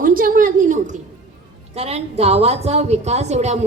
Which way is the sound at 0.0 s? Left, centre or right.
Right.